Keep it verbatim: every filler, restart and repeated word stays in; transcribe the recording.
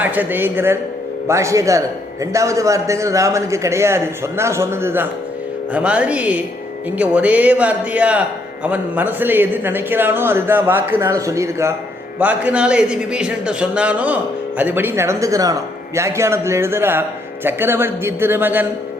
பாஷத்தைங்கிறார் பாஷ்யக்காரர். ரெண்டாவது வார்த்தைங்கிற ராமனுக்கு கிடையாது, சொன்னால் சொன்னது தான். அது மாதிரி இங்கே ஒரே வார்த்தையாக அவன் மனசில் எது நினைக்கிறானோ அதுதான் வாக்குனால சொல்லியிருக்கான். வாக்குனால எது விபீஷன்ட்ட சொன்னானோ அதுபடி நடந்துக்கிறானோ. வியாக்கியானத்தில் எழுதுகிறா, சக்கரவர்த்தி திருமகன்.